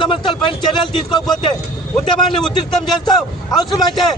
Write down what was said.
సంస్థలపైన చర్యలు తీసుకోకపోతే ఉద్యమాన్ని ఉధృతం చేస్తాం. అవసరమైతే.